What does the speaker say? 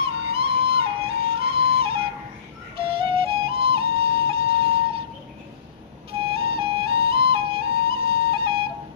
(no speech)